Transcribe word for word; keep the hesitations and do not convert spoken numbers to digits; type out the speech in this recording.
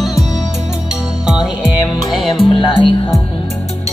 Hỏi em em lại khóc.